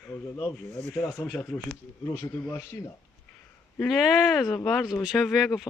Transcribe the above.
Dobrze, dobrze. Jakby teraz sąsiad ruszył, to była ścina. Nie, za bardzo. Musiałem jego.